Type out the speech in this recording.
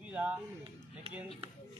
रहा, लेकिन।